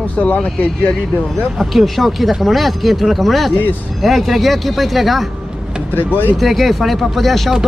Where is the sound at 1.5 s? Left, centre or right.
Centre.